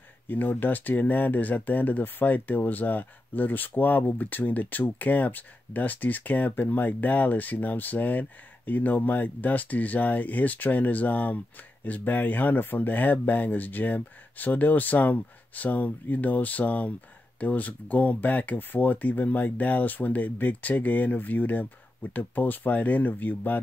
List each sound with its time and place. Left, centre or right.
0.3 s speech: left